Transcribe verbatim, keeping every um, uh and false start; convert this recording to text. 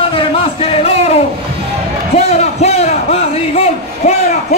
Vale más que el oro. Fuera, fuera, Barrigol, fuera, fuera.